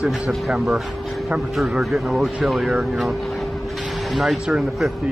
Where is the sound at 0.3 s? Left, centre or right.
Centre.